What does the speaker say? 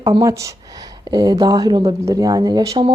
Amaç dahil olabilir. Yani yaşama